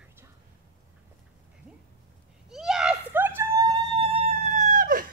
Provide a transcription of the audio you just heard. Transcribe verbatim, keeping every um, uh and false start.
Good job. Come here. Yes! Good job!